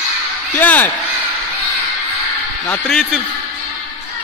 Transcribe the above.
5. На трицепс.